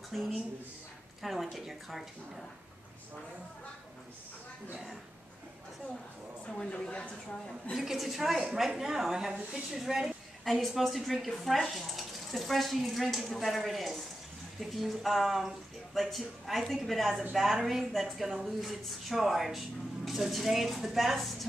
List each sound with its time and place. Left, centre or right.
0.1 s a woman's voice: centre
6.4 s a woman's voice: centre
7.7 s a woman's voice: centre